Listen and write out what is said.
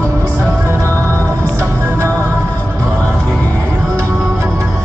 Satnam Satnam Waheguru.